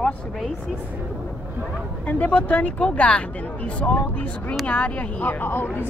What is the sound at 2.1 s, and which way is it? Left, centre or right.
Speech, left.